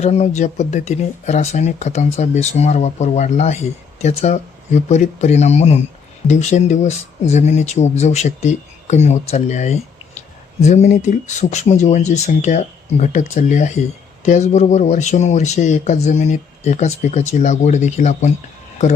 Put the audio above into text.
मित्रांनो, ज्या पद्धतीने रासायनिक खतांचा बेसुमार वापर वाढला आहे, त्याचा विपरीत परिणाम म्हणून दिवसेंदिवस जमिनीची उपजाऊ शक्ती कमी होत चालली आहे. जमिनीतील सूक्ष्मजीवांची संख्या घटत चालली आहे. त्याचबरोबर वर्षानुवर्षे एकाच जमिनीत एकाच पिकाची लागवड देखील आपण करत.